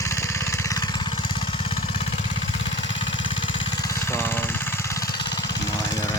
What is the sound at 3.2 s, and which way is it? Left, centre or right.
Vehicle, centre.